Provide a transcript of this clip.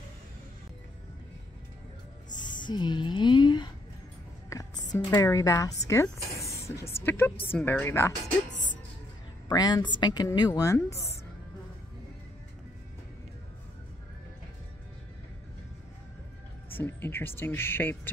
Let's see. Got some berry baskets. I just picked up some berry baskets. Brand spanking new ones. It's an interesting shaped